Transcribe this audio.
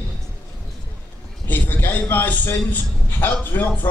He forgave my sins, helped me up from